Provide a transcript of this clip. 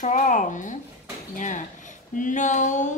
Strong nha. No.